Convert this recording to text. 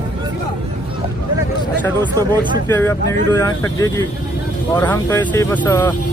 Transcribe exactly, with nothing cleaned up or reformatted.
अच्छा दोस्तों, बहुत शुक्रिया, आपने वीडियो यहाँ तक देखी और हम तो ऐसे ही बस।